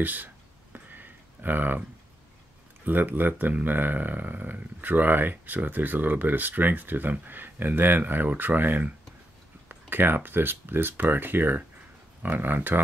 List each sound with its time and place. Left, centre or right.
0.0 s speech: right
0.7 s a sound: right
2.8 s speech: right